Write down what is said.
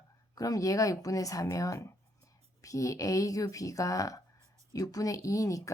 그럼 얘가 6분의 4면 PA교 B가 6분의 2니까.